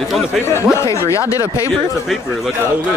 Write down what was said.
It's on the paper. What paper? You all did a paper? Yeah, it's a paper, like a whole list.